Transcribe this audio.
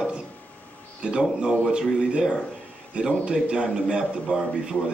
They don't know what's really there. They don't take time to map the bar before.